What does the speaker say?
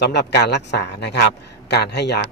สำหรับการรักษานะครับ การให้ยา